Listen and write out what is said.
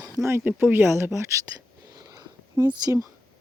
Навіть не пов'яли, бачите. Ніц їм.